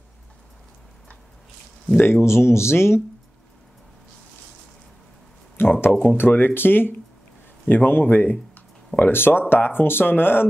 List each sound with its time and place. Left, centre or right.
2.2 s speech: left
5.6 s a sound: left
5.9 s speech: left